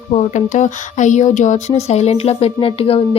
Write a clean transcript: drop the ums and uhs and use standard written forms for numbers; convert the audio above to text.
పోవటంతో అయ్యో జ్యోత్స్న సైలెంట్లో పెట్టినట్టుగా ఉంది.